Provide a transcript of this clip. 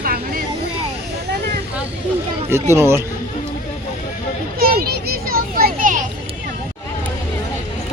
इथून वर. सोबत आहे.